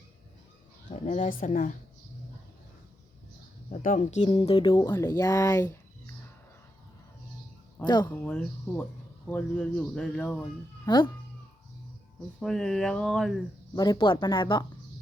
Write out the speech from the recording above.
เฮ็ดแนวใดซะนะ ก็ต้องกินดุๆ หั่นแหละยาย เจ้า คนปวด คนอยู่ได้นอน ฮะ คนได้นอน บ่ได้ปวดปานใดบ่